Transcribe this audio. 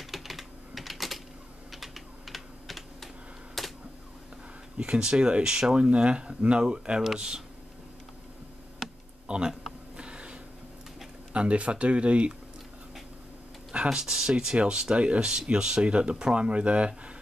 You can see that it's showing there, no errors on it. And if I do the HASTCTL status, you'll see that the primary there